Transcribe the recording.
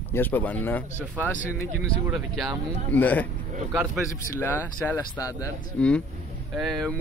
Γεια σου, Παπανά. Σε φάση η νίκη είναι σίγουρα δικιά μου. Ναι. Το καρτ παίζει ψηλά, σε άλλα standards. Μου